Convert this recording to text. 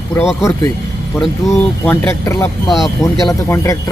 पुरावा करतोय, परंतु कॉन्ट्रॅक्टरला फोन केला तर कॉन्ट्रॅक्टर.